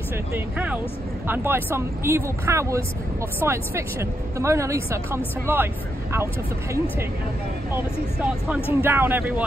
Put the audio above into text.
Is being housed, and by some evil powers of science fiction, the Mona Lisa comes to life out of the painting and obviously starts hunting down everyone.